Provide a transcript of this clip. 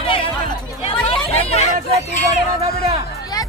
એક ગોળે છે, તું ગોળે ના બેટા.